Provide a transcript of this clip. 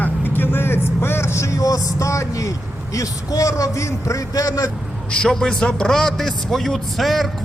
Кінець, перший і останній, і скоро він прийде на щоби забрати свою церкву.